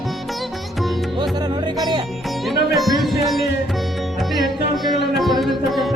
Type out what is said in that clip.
ಓ ಸರ, ನೋಡ್ರಿ ಗಾಡಿ. ಇನ್ನೊಮ್ಮೆ ಪಿಯುಸಿಯಲ್ಲಿ ಅತಿ ಹೆಚ್ಚು ಅಂಕಗಳನ್ನು ಪಡೆದಿರ್ತಕ್ಕಂಥ.